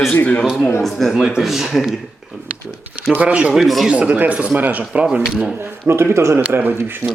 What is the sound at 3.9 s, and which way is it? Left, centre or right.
Speech, right.